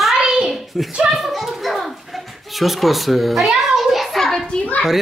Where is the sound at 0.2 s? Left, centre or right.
Centre.